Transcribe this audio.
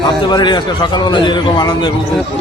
ভাবতে পারিনি আজকে সকালবেলা যে এরকম আনন্দ উপভোগ।